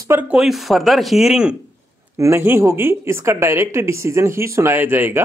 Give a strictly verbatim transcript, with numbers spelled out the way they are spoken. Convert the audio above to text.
पर कोई further hearing नहीं होगी, इसका डायरेक्ट डिसीजन ही सुनाया जाएगा।